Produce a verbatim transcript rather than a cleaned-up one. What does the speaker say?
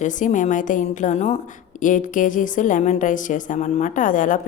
వచ్చేసి మేమైతే ఇంట్లోనూ eight kgs lemon rice చేసామన్నమాట. అది ఎలా.